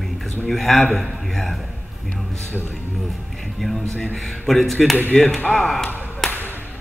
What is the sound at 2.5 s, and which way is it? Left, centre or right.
Speech, left.